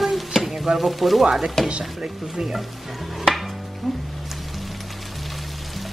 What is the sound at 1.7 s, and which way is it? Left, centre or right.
Speech, right.